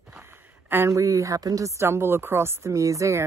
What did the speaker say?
And we happened to stumble across the museum.